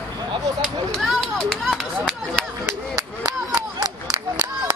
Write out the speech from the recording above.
Bravo, bravo Şükrü Hoca. Bravo.